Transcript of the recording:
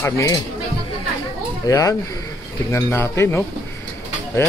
Kami. Ayan, tignan natin, no. Ayan.